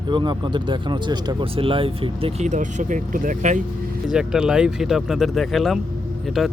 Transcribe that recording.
এবং আপনাদের দেখানোর চেষ্টা করছি লাইভ হিট। দেখি দর্শকে একটু দেখাই, এই যে একটা লাইভ হিট আপনাদের দেখালাম। এটা।